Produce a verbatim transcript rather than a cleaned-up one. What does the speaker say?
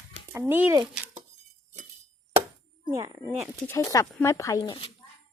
อันนี้เลย เนี่ย เนี่ยที่ใช้สับไม้ไผ่เนี่ย